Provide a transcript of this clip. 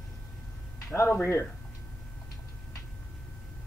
Not over here.